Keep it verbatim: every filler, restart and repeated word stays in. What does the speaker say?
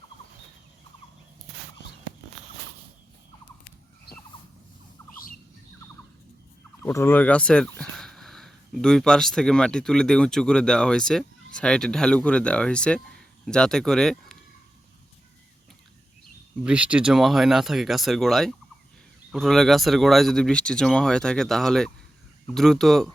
পটলের গাছের দুই পাশ থেকে মাটি তুলে দিয়ে উঁচু করে দেওয়া হয়েছে, সাইডে ঢালু করে দেওয়া হয়েছে, যাতে করে বৃষ্টি জমা হয় না থাকে গাছের গোড়ায়। পটলের গাছের গোড়ায় যদি বৃষ্টি জমা হয়ে থাকে তাহলে দ্রুত।